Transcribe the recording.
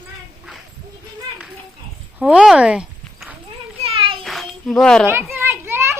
होय, बर.